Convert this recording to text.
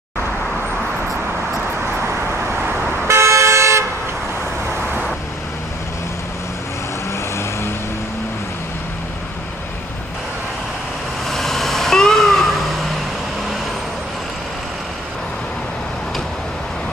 (no speech)